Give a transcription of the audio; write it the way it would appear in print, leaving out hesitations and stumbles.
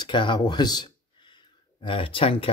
Car was 10